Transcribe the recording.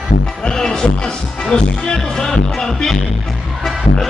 Para los más, los inquietos para compartir.